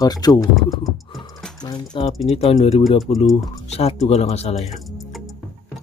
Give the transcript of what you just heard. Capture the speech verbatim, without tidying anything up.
Barco. Mantap, ini tahun dua ribu dua puluh satu kalau nggak salah ya.